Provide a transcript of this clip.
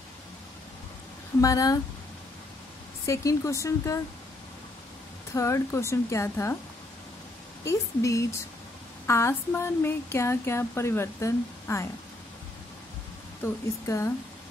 हमारा second question का third question क्या था? इस बीच आसमान में क्या क्या परिवर्तन आया? तो इसका